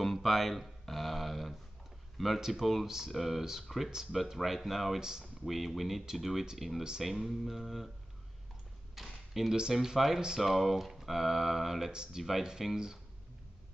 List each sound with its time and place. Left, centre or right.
0.0 s a sound: centre
2.1 s speech: centre
8.9 s a sound: centre
9.6 s speech: centre
11.9 s speech: centre
12.2 s speech: centre